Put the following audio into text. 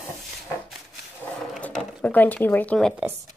We're going to be working with this.